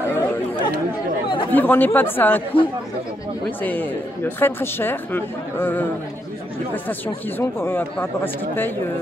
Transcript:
Vivre en EHPAD, ça a un coût, c'est très très cher. Les prestations qu'ils ont par rapport à ce qu'ils payent.